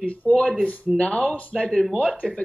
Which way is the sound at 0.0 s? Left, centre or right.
Left.